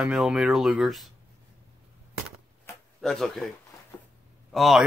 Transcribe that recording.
Millimeter Lugers. That's okay. Oh,